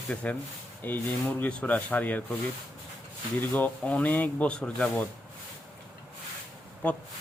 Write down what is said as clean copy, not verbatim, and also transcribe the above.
দেখতেছেন এই যে মুরগি চোরা শাহরিয়ার কবির দীর্ঘ অনেক বছর যাবৎ।